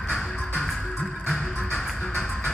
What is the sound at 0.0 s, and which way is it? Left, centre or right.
Music, centre.